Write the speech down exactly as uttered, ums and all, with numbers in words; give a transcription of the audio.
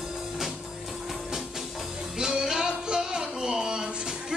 But I've gone once.